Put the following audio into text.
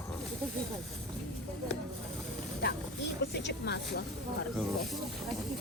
Так, и кусочек масла. Хорошо.